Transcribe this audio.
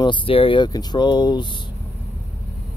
Stereo controls.